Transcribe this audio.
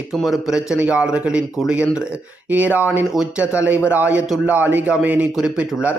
ஒரு பிரச்சனையாளர்களின் குழு என்று ஈரானின் உச்ச தலைவர் ஆயத்துல்லா அலி கமேனி குறிப்பிட்டுள்ளார்.